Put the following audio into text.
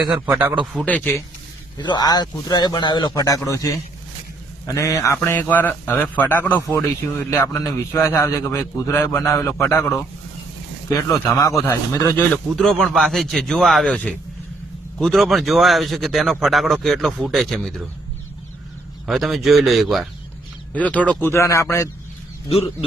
ખરેખર ફટાકડો ફૂટે છે. મિત્રો, આ કૂતરાએ બનાવેલો ફટાકડો છે અને આપણે એકવાર હવે ફટાકડો ફોડીશું એટલે આપણને વિશ્વાસ આવશે કે ભાઈ, કૂતરાએ બનાવેલો ફટાકડો કેટલો ધમાકો થાય છે. મિત્રો, જોઈ લો, કૂતરો પણ પાસે જ છે, જોવા આવ્યો છે. કૂતરો પણ જોવા આવ્યો છે કે તેનો ફટાકડો કેટલો ફૂટે છે. મિત્રો, હવે તમે જોઈ લો એકવાર. મિત્રો, થોડો કૂતરાને આપણે દૂર.